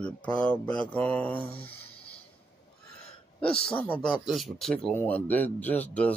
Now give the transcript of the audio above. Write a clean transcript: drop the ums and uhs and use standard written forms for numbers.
The power back on. There's something about this particular one that just does.